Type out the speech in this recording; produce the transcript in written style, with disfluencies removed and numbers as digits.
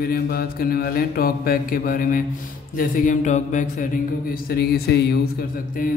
हम बात करने वाले हैं टॉकबैक के बारे में, जैसे कि हम टॉकबैक सेटिंग को किस तरीके से यूज़ कर सकते हैं।